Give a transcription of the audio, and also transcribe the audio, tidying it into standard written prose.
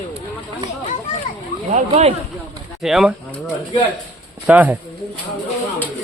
છે આમાં શા હે?